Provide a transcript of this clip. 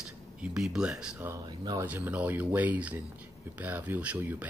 You be blessed. Acknowledge him in all your ways, and your path, he'll show you your path.